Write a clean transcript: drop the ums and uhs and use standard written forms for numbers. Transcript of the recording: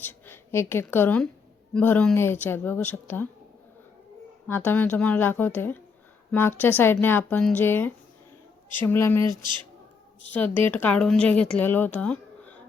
एक एक करून भरून घ्यायचे आहेत, बघू शकता. आता मी तुम्हाला दाखवते, मागच्या साईडने आपण जे शिमला मिर्चचं देठ काढून जे घेतलेलं होतं.